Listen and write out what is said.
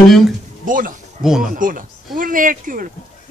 Bóna. Bóna. Bóna. Úr nélkül.